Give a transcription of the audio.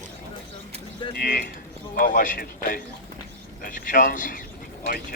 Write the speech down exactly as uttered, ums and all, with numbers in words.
I o właśnie tutaj też ksiądz, ojciec.